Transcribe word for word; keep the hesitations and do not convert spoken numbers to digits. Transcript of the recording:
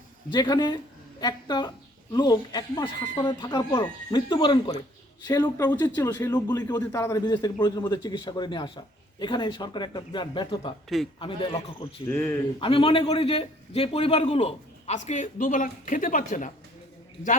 যেখানে একটা লোক এক মাস হাসপাতালে থাকার পর মৃত্যুবরণ করে, সে লোকটা উচিত ছিল সেই লোকগুলিকে অতি তাড়াতাড়ি বিদেশ থেকে প্রয়োজনের মধ্যে চিকিৎসা করে নিয়ে আসা। এখানে এই সরকারের একটা বিরাট ব্যর্থতা ঠিক। আমি দে- লক্ষ্য করছি। আমি মনে করি যে যে পরিবারগুলো আজকে দুবেলা খেতে পাচ্ছে না, যার।